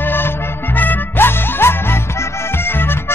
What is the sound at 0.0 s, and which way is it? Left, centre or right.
Music, left.